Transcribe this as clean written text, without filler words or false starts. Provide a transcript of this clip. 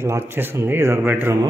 Lock చేస్తుంది. ఇది ఒక బెడ్రూమ్.